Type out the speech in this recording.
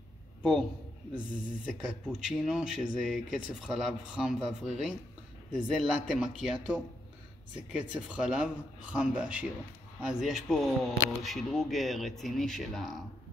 פה זה קפוצ'ינו, שזה קצף חלב חם ואוורירי, וזה לאטה מקיאטו, זה קצף חלב חם ועשיר. אז יש פה שדרוג רציני של.